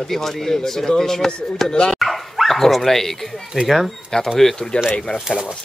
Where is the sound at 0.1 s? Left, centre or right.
Centre.